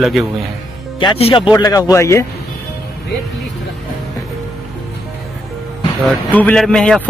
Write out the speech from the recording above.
लगे हुए हैं। क्या चीज़ का बोर्ड लगा हुआ है ये? टू व्हीलर में है या फोर?